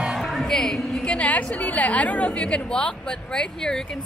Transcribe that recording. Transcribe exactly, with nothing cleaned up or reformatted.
Okay, you can actually, like, I don't know if you can walk, but right here you can.